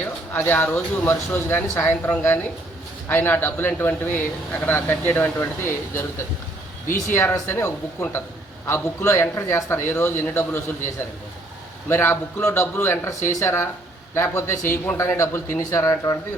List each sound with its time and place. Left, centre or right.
0.3 s speech: left
7.1 s a man's voice: left